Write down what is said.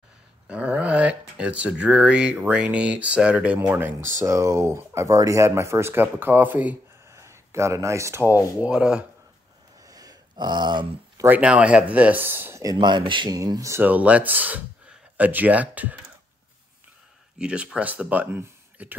All right, it's a dreary, rainy Saturday morning. So I've already had my first cup of coffee, got a nice tall water. Right now I have this in my machine, so let's eject. You just press the button. It